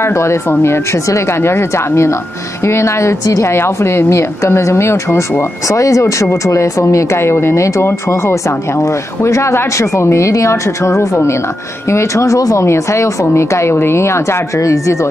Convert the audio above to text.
多的蜂蜜，吃起来感觉是假蜜呢，因为那就是几天养出来的蜜，根本就没有成熟，所以就吃不出来蜂蜜该有的那种醇厚香甜味儿。为啥咱吃蜂蜜一定要吃成熟蜂蜜呢？因为成熟蜂蜜才有蜂蜜该有的营养价值以及作。